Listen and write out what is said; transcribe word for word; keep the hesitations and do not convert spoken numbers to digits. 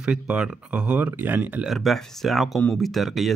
Per hour، يعني الأرباح في الساعة. قوموا بترقية.